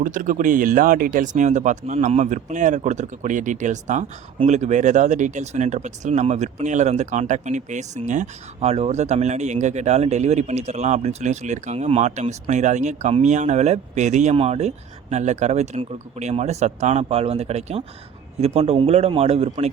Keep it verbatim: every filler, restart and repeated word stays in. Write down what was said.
கொடுத்துருக்கக்கூடிய எல்லா டீட்டெயில்ஸுமே வந்து பார்த்தோம்னா நம்ம விற்பனையாளர் கொடுத்துருக்கக்கூடிய டீட்டெயில்ஸ் தான். உங்களுக்கு வேறு ஏதாவது டீட்டெயில்ஸ் வேணுன்ற பட்சத்தில் நம்ம விற்பனையாளர் வந்து காண்டாக்ட் பண்ணி பேசுங்க. All over the Tamil Nadu எங்கே கேட்டாலும் டெலிவரி பண்ணி தரலாம் அப்படின்னு சொல்லி சொல்லியிருக்காங்க. மாட்டை மிஸ் பண்ணிடாதீங்க. கம்மியான விலை, பெரிய மாடு, நல்ல கறவை திறன் கொடுக்கக்கூடிய மாடு, சத்தான பால் வந்து கிடைக்கும். இது போன்ற உங்களோட மாடு விற்பனை.